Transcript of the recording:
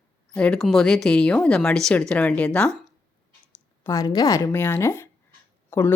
அது எடுக்கும்போதே தெரியும். இதை மடித்து எடுத்துட வேண்டியது தான். பாருங்கள், அருமையான கொள்ளு.